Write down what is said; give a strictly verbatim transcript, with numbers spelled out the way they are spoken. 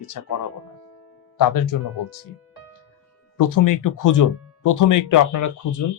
চিকিৎসা করাবো না, তাদের জন্য বলছি, প্রথমে একটু খুঁজুন, প্রথমে একটু আপনারা খুঁজুন।